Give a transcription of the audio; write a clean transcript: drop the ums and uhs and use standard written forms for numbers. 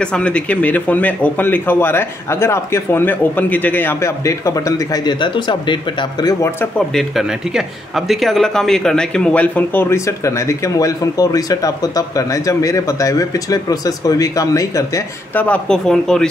सामने देखिए मेरे फ़ोन में ओपन लिखा हुआ आ रहा है। अगर आपके फ़ोन में ओपन की जगह यहाँ पे अपडेट का बटन दिखाई देता है तो उसे अपडेट पे टैप करके व्हाट्सएप को अपडेट करना है, ठीक है। अब देखिए अगला काम ये करना है कि मोबाइल फ़ोन को रीसेट करना है। देखिए मोबाइल फ़ोन को रीसेट आपको तब करना है जब मेरे बताए हुए पिछले प्रोसेस कोई भी काम नहीं करते हैं, तब आपको फ़ोन को।